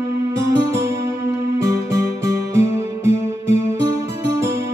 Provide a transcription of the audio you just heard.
(no speech)